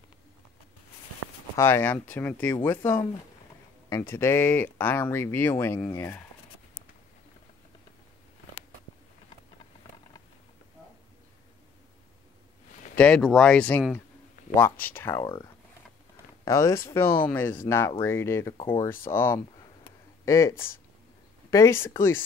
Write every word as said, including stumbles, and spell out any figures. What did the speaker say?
Hi, I'm Timothy Witham, and today I'm reviewing Dead Rising Watchtower. Now, this film is not rated, of course. Um, it's basically